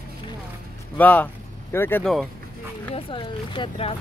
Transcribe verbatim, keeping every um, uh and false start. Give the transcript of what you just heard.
No. Va, ¿cree que no? Sí, yo solo usted trabaja.